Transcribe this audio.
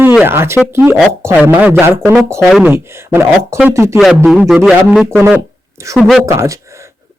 আছে কি অক্ষয়, মানে যার কোনো ক্ষয় নেই। মানে অক্ষয় তৃতীয়ার দিন যদি আপনি কোনো শুভ কাজ